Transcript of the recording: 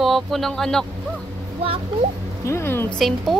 Gwapo ng anak ko. Wapo? Same po.